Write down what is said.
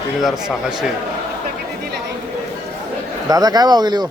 3600. दादा, काय भाव गेली हो?